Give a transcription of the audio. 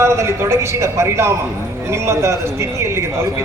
ತೊಡಗಿಸಿದ ಪರಿಣಾಮ ನಿಮ್ಮದಾದ ಸ್ಥಿತಿಯಲ್ಲಿಗೆ ತಲುಪಿದ.